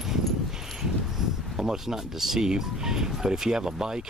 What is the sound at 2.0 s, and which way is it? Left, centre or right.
Speech, centre.